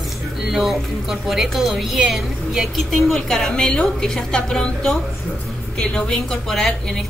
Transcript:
Lo incorporé todo bien y aquí tengo el caramelo que ya está pronto, que lo voy a incorporar en